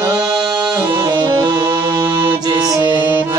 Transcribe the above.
जिस।